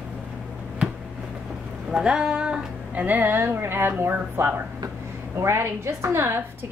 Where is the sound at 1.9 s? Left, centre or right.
Centre.